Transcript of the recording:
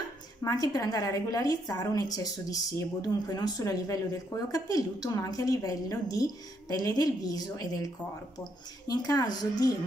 Ma anche per andare a regolarizzare un eccesso di sebo, dunque non solo a livello del cuoio capelluto, ma anche a livello di pelle del viso e del corpo. In caso di